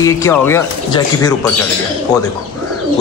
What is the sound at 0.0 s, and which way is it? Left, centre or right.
A man's voice, centre.